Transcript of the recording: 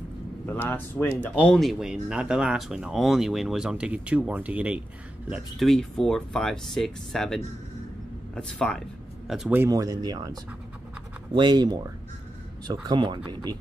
The last win, the only win, not the last win, the only win was on ticket 2, we're on ticket 8. So that's 3, 4, 5, 6, 7. That's 5. That's way more than the odds. Way more. So come on, baby.